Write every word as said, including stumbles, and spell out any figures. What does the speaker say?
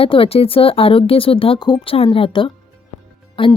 त्वचेचं आरोग्यसुद्धा खूप छान राहतं.